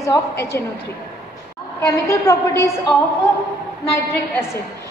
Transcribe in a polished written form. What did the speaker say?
Of HNO3. Chemical properties of nitric acid.